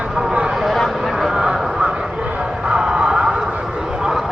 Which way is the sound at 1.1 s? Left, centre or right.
Centre.